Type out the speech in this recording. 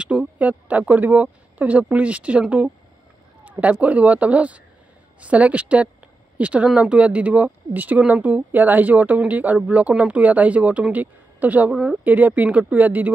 ইয়াত টাইপ কৰি দিব। তাৰপিছত পুলিচ ষ্টেচনটো টাইপ কৰি দিব। তাৰপিছত চেলেক্ট ষ্টেট, ষ্টেটৰ নামটো ইয়াত দি দিব। ডিষ্ট্ৰিক্টৰ নামটো ইয়াত আহি যাব অট'মেটিক আৰু ব্লকৰ নামটো ইয়াত আহি যাব অট'মেটিক। তাৰপিছত আপোনাৰ এৰিয়া পিনক'ডটো ইয়াত দি দিব।